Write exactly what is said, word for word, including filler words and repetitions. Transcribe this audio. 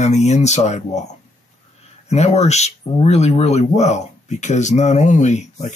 On the inside wall. And that works really, really well because not only, like